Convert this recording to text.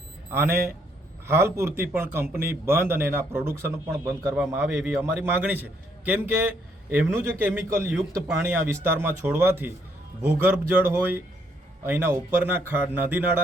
આને હાલ પૂરતી પણ કંપની બંધ અને એના પ્રોડક્શન પણ બંધ કરવામાં આવે એવી અમારી માગણી છે. કેમ કે એમનું જે કેમિકલ યુક્ત પાણી આ વિસ્તારમાં છોડવાથી ભૂગર્ભ જળ હોય, અહીંના ઉપરના નદી નાળા.